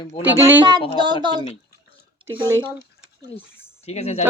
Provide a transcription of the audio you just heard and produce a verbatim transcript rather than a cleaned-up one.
টিকলি। টিকলি। ঠিক আছে।